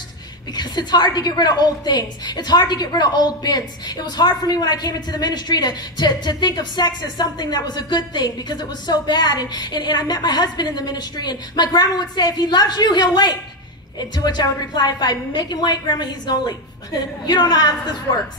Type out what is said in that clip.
Because it's hard to get rid of old things. It's hard to get rid of old bents. It was hard for me when I came into the ministry to think of sex as something that was a good thing because it was so bad. And I met my husband in the ministry, and my grandma would say, if he loves you, he'll wait. And to which I would reply, if I make him wait, Grandma, he's going to leave. You don't know how this works.